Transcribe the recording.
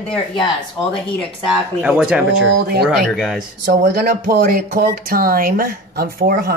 There, yes, all the heat, exactly. At what temperature? 400, guys. So we're gonna put it cook time on 400.